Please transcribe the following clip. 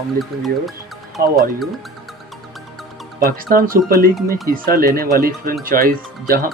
Viewers, how are you? Pakistan super league में हिस्सा लेने वाली फ्रेंचाइज जहां।